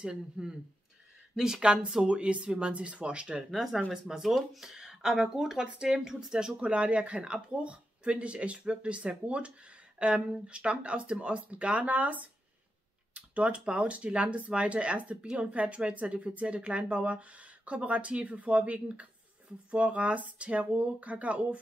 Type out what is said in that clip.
Nicht ganz so ist, wie man sich's vorstellt, ne? Sagen wir es mal so. Aber gut, trotzdem tut's der Schokolade ja keinen Abbruch. Finde ich echt wirklich sehr gut. Stammt aus dem Osten Ghanas. Dort baut die landesweite erste Bio- und Fairtrade zertifizierte Kleinbauer-Kooperative vorwiegend Forastero Kakao.